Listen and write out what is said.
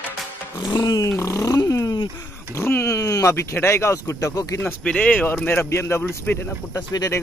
अभी खेड़ाएगा उस कुत्ता को, कितना स्पीड है, और मेरा BMW speed है ना, कुत्ता स्पीड है।